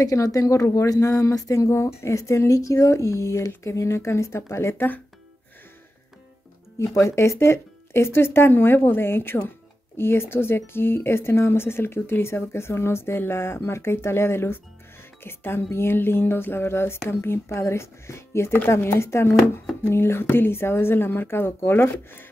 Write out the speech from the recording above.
Que no tengo rubores, nada más tengo este en líquido y el que viene acá en esta paleta. Y pues esto está nuevo de hecho. Y estos de aquí, este nada más es el que he utilizado, que son los de la marca Italia Deluxe, que están bien lindos, la verdad, están bien padres. Y este también está nuevo, ni lo he utilizado, es de la marca Docolor.